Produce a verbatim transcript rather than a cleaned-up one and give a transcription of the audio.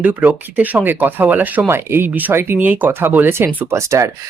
রক্ষিতের সঙ্গে কথা বলার সময় এই বিষয়টি নিয়েই কথা বলেছেন সুপারস্টার।